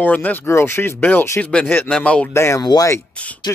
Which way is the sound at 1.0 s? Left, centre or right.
Left.